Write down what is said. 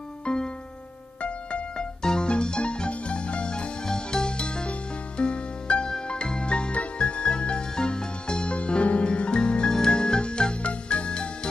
(no speech)